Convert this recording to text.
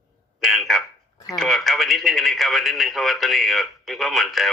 แม่นครับ ค่ะ ก็กลับไปนิดนึง อันนี้กลับไปนิดนึง เพราะว่าตัวนี้ก็มีความมั่นใจ